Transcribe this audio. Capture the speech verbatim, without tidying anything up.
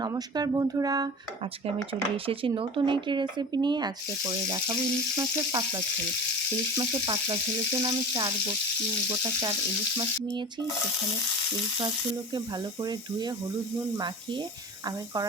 নমস্কার বন্ধুরা, আজকে আমি চলে এসেছি নতুন একটি রেসিপি নিয়ে। আজকে করে দেখাবো ইলিশ মাছের পাতলা ঝোল। ইলিশ মাছের পাতলা ঝোলের জন্য আমি চার গোটা চার ইলিশ মাছ নিয়েছি। সেখানে ইলিশ মাছগুলোকে ভালো করে ধুয়ে হলুদ নুন মাখিয়ে আমি কড়া।